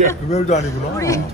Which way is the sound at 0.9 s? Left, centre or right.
Centre.